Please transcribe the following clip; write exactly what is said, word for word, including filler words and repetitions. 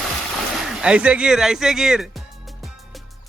ऐसे गिर, ऐसे गिर.